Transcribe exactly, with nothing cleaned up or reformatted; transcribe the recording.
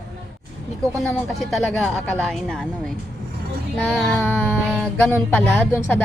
Hindi ko ko naman kasi talaga akalain na ano eh. Na ganun pala doon sa.